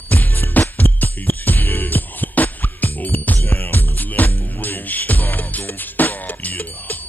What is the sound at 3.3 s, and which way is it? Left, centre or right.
Music, left.